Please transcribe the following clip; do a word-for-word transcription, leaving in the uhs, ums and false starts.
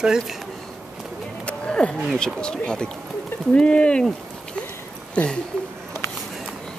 Right? Mucho gusto, papi. Bien.